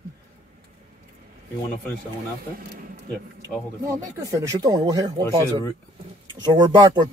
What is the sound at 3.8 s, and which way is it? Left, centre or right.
Speech, centre.